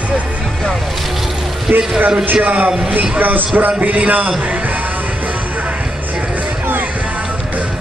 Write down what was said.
Pětka do čela Michal Skoran Bílina.